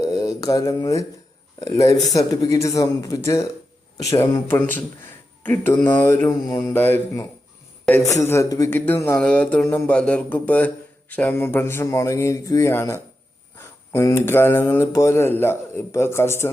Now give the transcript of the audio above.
കാലങ്ങളിൽ life certificate സമർപ്പിച്ച് ക്ഷേമ പെൻഷൻ കിട്ടുന്നവരും ഉണ്ടായിരുന്നു. ലൈഫ് സർട്ടിഫിക്കറ്റ് നൽകാത്തതുകൊണ്ടും പലർക്കും ഇപ്പോൾ ക്ഷേമ പെൻഷൻ മുടങ്ങിയിരിക്കുകയാണ്. മുൻകാലങ്ങളിൽ പോലെയല്ല, ഇപ്പോൾ കർശന.